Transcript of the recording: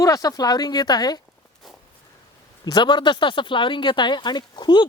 असं फ्लावरिंग येत आहे, जबरदस्त असं फ्लावरिंग येत आहे आणि खूप.